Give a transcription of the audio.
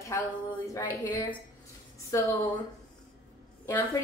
Calla lilies right here. So yeah, I'm pretty